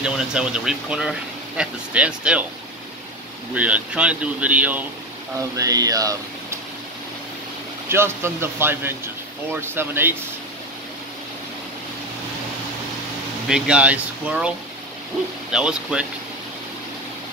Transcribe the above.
Doing inside with the Reef Corner. Stand still. We are trying to do a video of a just under 5 inches, 4 7/8 big guy squirrel. Ooh, that was quick.